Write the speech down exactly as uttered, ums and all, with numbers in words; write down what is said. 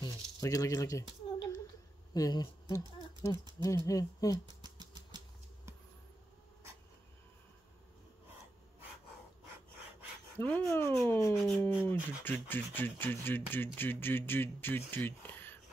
Lagi, lagi, lagi. Oh.